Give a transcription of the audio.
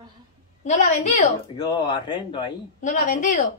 ¿No lo ha vendido? Yo arrendo ahí. ¿No lo ha vendido?